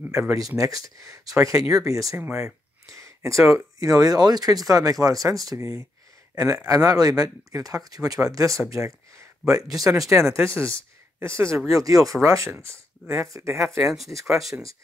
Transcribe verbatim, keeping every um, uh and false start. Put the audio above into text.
Everybody's mixed. So why can't Europe be the same way? And so, you know, all these trains of thought make a lot of sense to me. And I'm not really going to talk too much about this subject, but just understand that this is this is a real deal for Russians. They have to, they have to answer these questions.